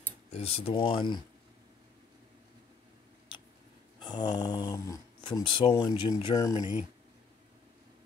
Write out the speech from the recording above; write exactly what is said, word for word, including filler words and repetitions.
This is the one um, from Solingen, Germany.